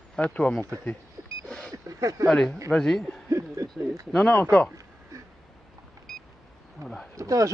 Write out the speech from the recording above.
À toi, mon petit. Allez, vas-y. Non, non, encore. Voilà.